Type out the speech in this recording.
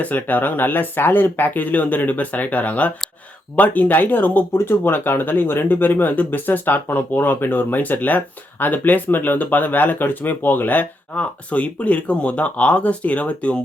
Select ஆகிறாங்க. நல்ல salary பேக்கேஜ்லேயே வந்து 2 பேர் செலக்ட் ஆகிறாங்க. பட் இந்த ஐடியா ரொம்ப பிடிச்சி போன காரணத்தால் இவங்க 2 பேருமே வந்து பிஸ்னஸ் ஸ்டார்ட் பண்ண போகிறோம் அப்படின்னு ஒரு மைண்ட் செட்டில் அந்த பிளேஸ்மெண்ட்டில் வந்து பார்த்தா வேலை கடிச்சுமே போகலை. ஸோ இப்படி இருக்கும்போது தான் ஆகஸ்ட் 29.